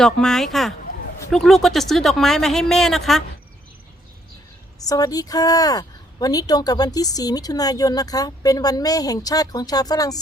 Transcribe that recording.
ดอกไม้ค่ะ ลูกๆก็จะซื้อดอกไม้มาให้แม่นะคะ สวัสดีค่ะ วันนี้ตรงกับวันที่ 4 มิถุนายนนะคะ เป็นวันแม่แห่งชาติของชาวฝรั่งเศ